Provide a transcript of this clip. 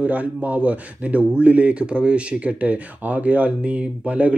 ആത്മാവ് നിന്റെ ഉള്ളിലേക്ക് പ്രവേശിക്കട്ടെ. ആകയാൽ നീ മലകൾ.